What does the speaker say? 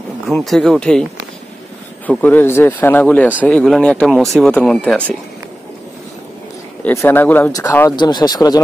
ঘুম থেকে উঠেই পুকুরের যে ফেনাগুলি আছে এগুলো নিয়ে একটা মুসিবতের মধ্যে আছি। এই ফেনাগুলো আমি খাওয়ার জন্য শেষ করার জন্য।